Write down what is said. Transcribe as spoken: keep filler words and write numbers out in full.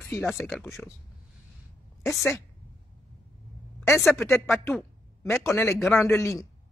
Fille-là sait quelque chose. Elle sait. Elle sait peut-être pas tout, mais elle connaît les grandes lignes.